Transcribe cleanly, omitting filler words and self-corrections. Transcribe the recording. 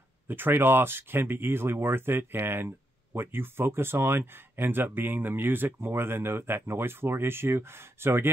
The trade-offs can be easily worth it, and what you focus on ends up being the music more than that noise floor issue. So again,